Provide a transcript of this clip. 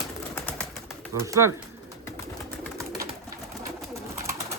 Dostlar.